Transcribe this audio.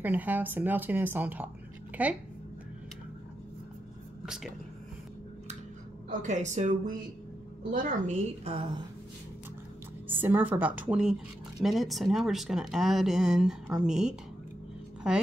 You're gonna have some meltiness on top, okay? Looks good. Okay, so we let our meat simmer for about 20 minutes. So now we're just gonna add in our meat, okay?